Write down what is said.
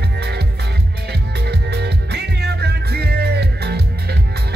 Me nua aberanteɛ.